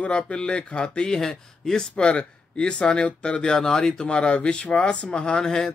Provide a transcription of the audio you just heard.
पिल्ले खाती हैं। इस पर ईसा ने उत्तर दिया, नारी तुम्हारा विश्वास महान है।